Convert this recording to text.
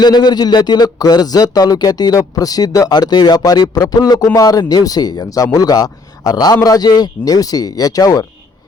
अहिल्यानगर जिल्ह्यातील कर्जत तालुक्यातील प्रसिद्ध आडते व्यापारी प्रफुल्ल कुमार नेवसे यांचा मुलगा रामराजे नेवसे याच्यावर.